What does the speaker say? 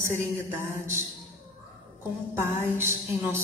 Serenidade, com paz em nosso